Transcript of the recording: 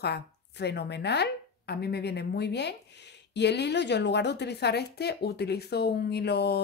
Fenomenal, a mí me viene muy bien. Y el hilo, yo en lugar de utilizar este, utilizo un hilo.